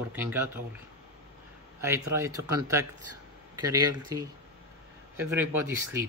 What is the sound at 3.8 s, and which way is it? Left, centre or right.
Speech, right.